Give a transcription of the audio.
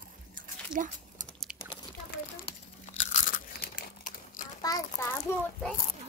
Ya. Apa kamu teh?